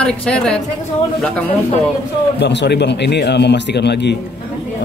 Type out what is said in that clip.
Tarik seret belakang motor. Bang, sorry Bang, ini memastikan lagi.